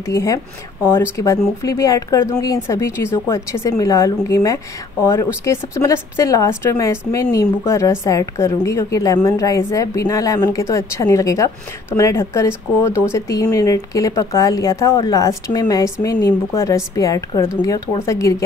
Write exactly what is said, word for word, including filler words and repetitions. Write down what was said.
दिए हैं और उसके बाद मूंगफली भी ऐड कर दूंगी। इन सभी चीज़ों को अच्छे से मिला लूँगी मैं। और उसके सबसे मतलब सबसे लास्ट में मैं इसमें नींबू का रस ऐड करूँगी, क्योंकि लेमन राइस है, बिना लेमन के तो अच्छा नहीं लगेगा। तो मैंने ढककर इसको दो से तीन मिनट के लिए पका लिया था और लास्ट में मैं इसमें नींबू का रस भी ऐड कर दूँगी और थोड़ा सा गिर गया।